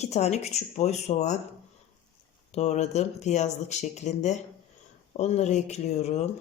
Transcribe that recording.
2 tane küçük boy soğan doğradım piyazlık şeklinde. Onları ekliyorum.